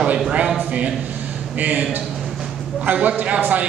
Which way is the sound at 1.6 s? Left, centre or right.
Right.